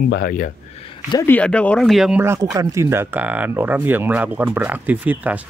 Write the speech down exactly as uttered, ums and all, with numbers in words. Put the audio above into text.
Bahaya. Jadi ada orang yang melakukan tindakan, orang yang melakukan beraktivitas.